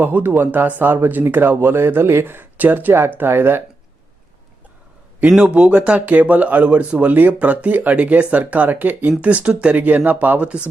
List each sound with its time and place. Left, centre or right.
0.0 s speech: right
5.5 s speech: centre